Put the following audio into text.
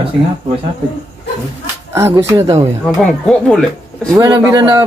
Sing apa, siapa? Agus sudah tahu ya? Apa engko' boleh? Gue bilana.